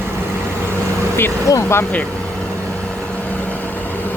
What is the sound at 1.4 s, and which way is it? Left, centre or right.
Speech, left.